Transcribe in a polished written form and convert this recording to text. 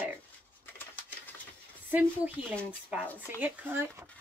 Simple healing spell. So you get